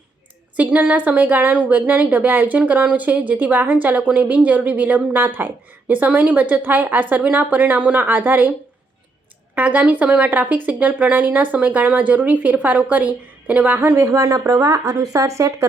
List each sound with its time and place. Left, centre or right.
0.5 s a woman's voice: centre
9.6 s a woman's voice: centre
14.0 s speech: right